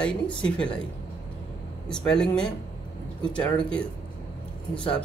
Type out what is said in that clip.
नहीं, सिफेलाई। स्पेलिंग में उच्चारण के हिसाब।